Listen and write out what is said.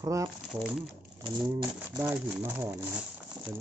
ครับผมวันนี้ได้หินมาห่อนะครับเป็น